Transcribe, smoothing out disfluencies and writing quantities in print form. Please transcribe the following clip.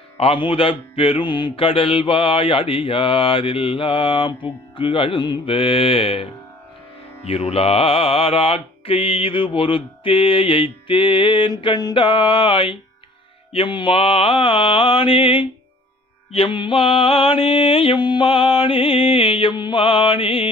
அமுதப் பெரும் கடல்வாய் அடியாரெல்லாம் புக்கு அழுந்த இருளாராக்கை இது பொறுத்தே எய்த்தேன் கண்டாய் எம்மானே எம்மானே எம்மானே எம்மானே.